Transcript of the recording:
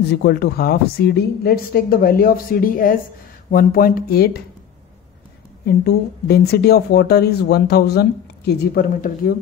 Is equal to half CD. Let's take the value of CD as 1.8 into density of water is 1000 kg per meter cube.